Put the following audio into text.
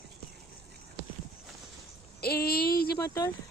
এই যে মটর।